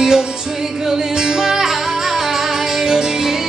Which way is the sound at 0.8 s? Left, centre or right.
Centre.